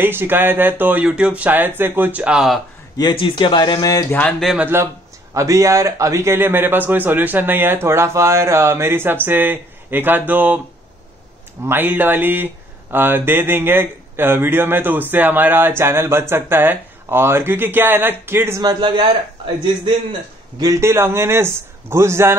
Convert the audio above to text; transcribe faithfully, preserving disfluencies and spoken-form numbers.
यही शिकायत है। तो यूट्यूब शायद से कुछ आ, ये चीज के बारे में ध्यान दे। मतलब अभी यार अभी के लिए मेरे पास कोई सॉल्यूशन नहीं है। थोड़ा फार मेरे हिसाब से एक आध दो माइल्ड वाली आ, दे देंगे वीडियो में, तो उससे हमारा चैनल बच सकता है। और क्योंकि क्या है ना, किड्स मतलब यार जिस दिन गिल्टी लॉन्गनेस घुस जाना।